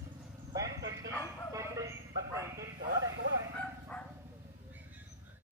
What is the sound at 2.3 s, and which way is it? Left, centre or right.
Sheep, right.